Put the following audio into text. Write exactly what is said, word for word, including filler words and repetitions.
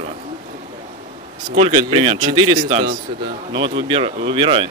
Сколько это примерно? Четыре станции? Станции, да. Ну вот выбирай, выбирай.